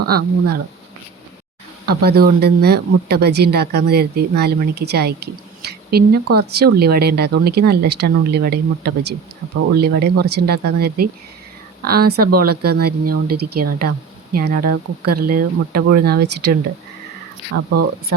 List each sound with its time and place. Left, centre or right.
0.1 s speech: right
1.9 s speech: right